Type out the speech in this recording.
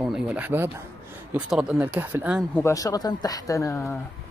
أيها الأحباب، يفترض أن الكهف الآن مباشرة تحتنا.